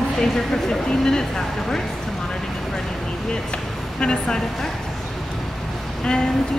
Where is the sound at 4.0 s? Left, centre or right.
Centre.